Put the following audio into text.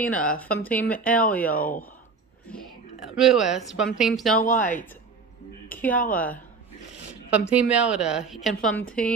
From Team Ariel, Lewis from Team Snow White, Kiara from Team Merida, and from Team